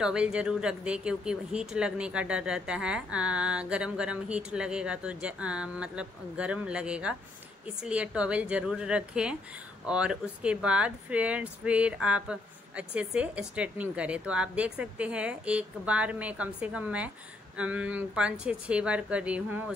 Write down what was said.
Towel ज़रूर रख दे, क्योंकि हीट लगने का डर रहता है। गरम गरम हीट लगेगा तो मतलब गरम लगेगा, इसलिए टॉवेल ज़रूर रखें। और उसके बाद फ्रेंड्स फिर आप अच्छे से स्ट्रेटनिंग करें। तो आप देख सकते हैं एक बार में कम से कम मैं 5-6 बार कर रही हूँ।